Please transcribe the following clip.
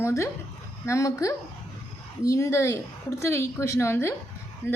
போது நமக்கு இந்த கொடுத்துருக்க ஈக்குவேஷனை வந்து இந்த.